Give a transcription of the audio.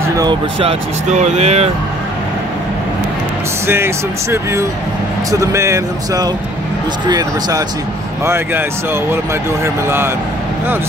You know, Versace store there. Saying some tribute to the man himself who's created Versace. All right, guys, so what am I doing here in Milan? I'm just